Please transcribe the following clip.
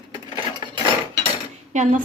Yanına.